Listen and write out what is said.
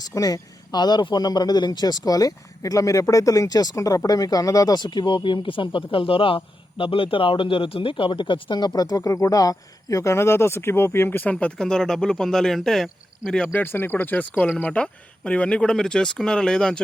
చేసుకుని Aadhaar, phone number అనేది link చేసుకోవాలి. ఇట్లా మీరు ఎప్పుడైతే లింక్ చేసుకుంటారో అప్పుడే మీకు అన్నదాత సుఖీభవ, పిఎం కిసాన్ పథకాల ద్వారా డబ్బులు అయితే రావడం జరుగుతుంది. కాబట్టి ఖచ్చితంగా ప్రతి ఒక్కరు కూడా ఈ యొక్క అన్నదాత సుఖీభవ, పిఎం కిసాన్ పథకం ద్వారా డబ్బులు పొందాలి అంటే మీరు ఈ అప్డేట్స్ అన్ని కూడా చేసుకోవాలన్నమాట. మరి ఇవన్నీ కూడా మీరు చేసుకున్నారా లేదా అని.